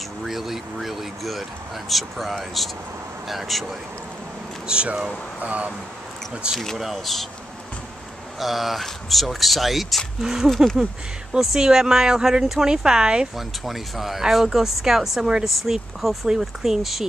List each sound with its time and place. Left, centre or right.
0.2 s speech: centre
4.7 s speech: right
5.4 s speech: right
6.4 s speech: right
6.8 s speech: centre
8.4 s speech: centre
13.4 s speech: centre